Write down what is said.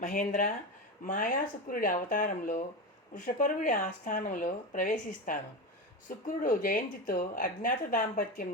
మహేంద్ర, మాయాశుక్రుడి అవతారంలో వృషపర్వుడి ఆస్థానంలో ప్రవేశిస్తాను. శుక్రుడు జయంతితో అజ్ఞాత దాంపత్యం.